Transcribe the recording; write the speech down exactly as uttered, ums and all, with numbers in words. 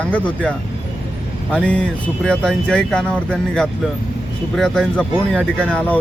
सांगत होत्या आणि सुप्रियाताईंच्याही कानावर त्यांनी घातलं. सुप्रियाताईंचा फोन या ठिकाणी आला होता.